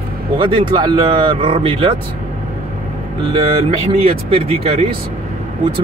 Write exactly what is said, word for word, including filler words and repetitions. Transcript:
وغادي نطلع للرميلات المحمية بيرديكاريس.